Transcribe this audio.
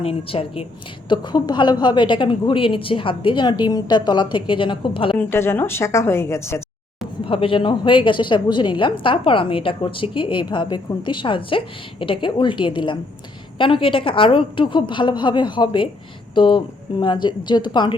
নিচ্ছি আর কি। তো খুব ভালোভাবে এটাকে আমি ঘুরিয়ে নিচ্ছি হাত দিয়ে, যেন ডিমটা তলা থেকে যেন খুব ভালো ডিমটা যেন সেকা হয়ে গেছে, ভাবে যেন হয়ে গেছে সেটা বুঝে নিলাম। তারপর আমি এটা করছি কি, এইভাবে খুন্তির সাহায্যে এটাকে উল্টিয়ে দিলাম, কেন কি এটাকে আরও একটু খুব ভালোভাবে হবে। তো যেহেতু পাউরুটি।